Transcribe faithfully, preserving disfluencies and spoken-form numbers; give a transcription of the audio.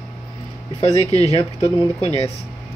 E fazer aquele jump que todo mundo conhece.